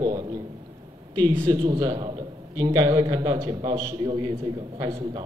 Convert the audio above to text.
果你第一次注册好的，应该会看到简报16页这个快速导。